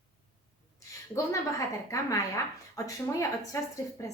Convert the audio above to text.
Główna bohaterka, Maja, otrzymuje od siostry w